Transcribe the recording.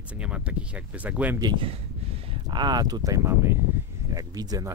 Nie ma takich jakby zagłębień. A tutaj mamy, jak widzę,